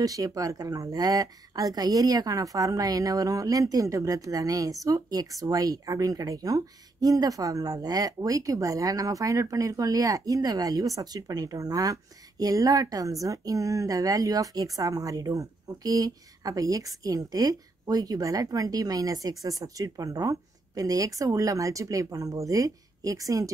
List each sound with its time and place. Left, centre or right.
0.0 s speech: right